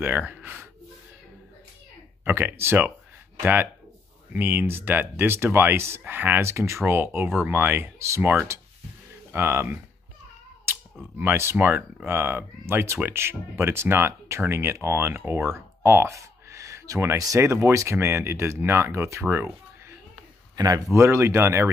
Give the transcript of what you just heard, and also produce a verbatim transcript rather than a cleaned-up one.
There. Okay, so that means that this device has control over my smart, um, my smart uh, light switch, but it's not turning it on or off. So when I say the voice command, it does not go through. And I've literally done everything.